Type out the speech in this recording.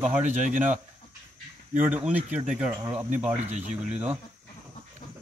Bahar te jai kena, you're the only caretaker, aru apni bahar te jaise koile toh.